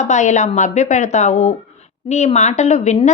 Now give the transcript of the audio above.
బాబా ఇలా మభ్య పెడతావు? నీ మాటలు విన్న.